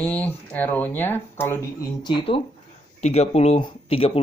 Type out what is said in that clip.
Ini arrow-nya kalau di inci itu 30